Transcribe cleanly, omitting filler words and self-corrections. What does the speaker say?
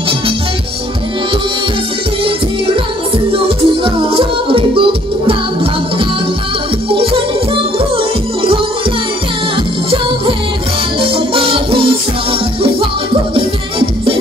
เป็นคนสตรีที่รักสนุกชอบไปบุกตามผับตามบาร์ฉันชอบคุยกับคนแปลกหน้าชอบเฮฮาแล้วก็มาผู้ชายคุณพ่อคุณแม่